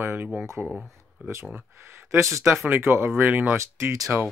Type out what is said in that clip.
Only one coil for this one. This has definitely got a really nice detail.